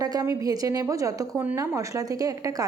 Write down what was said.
এটাকে আমি ভেজে নেব যতক্ষণ না মশলা থেকে একটা।